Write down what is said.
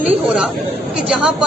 नहीं हो रहा कि जहां पर।